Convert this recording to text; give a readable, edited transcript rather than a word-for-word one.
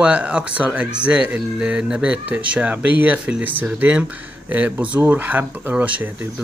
أكثر أجزاء النبات شعبية في الاستخدام بذور حب الرشاد.